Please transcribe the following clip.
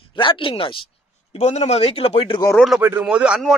Rattling noise. இப்போ வந்து நம்ம வெஹிக்கில் போயிட்டு இருக்கோம், ரோட்ல போயிட்டு இருக்கும்போது.